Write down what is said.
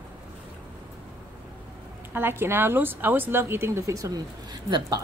I like it. And I always love eating the figs from the